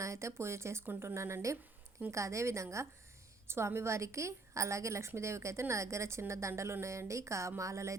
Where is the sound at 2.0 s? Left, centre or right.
Right.